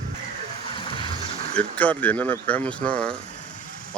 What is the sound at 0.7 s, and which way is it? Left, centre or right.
Vehicle, left.